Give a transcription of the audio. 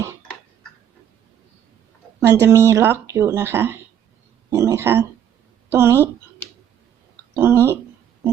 มันจะมีล็อกอยู่นะคะ เห็นไหมคะ ตรงนี้ ตรงนี้